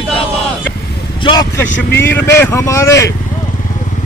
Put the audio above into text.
जो कश्मीर में हमारे।